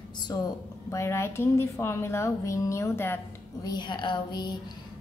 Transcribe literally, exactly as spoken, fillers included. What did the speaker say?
So by writing the formula, we knew that we uh, we.